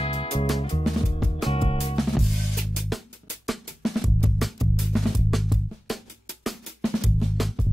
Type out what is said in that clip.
(no speech)